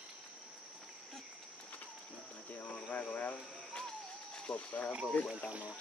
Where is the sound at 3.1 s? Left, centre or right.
Left.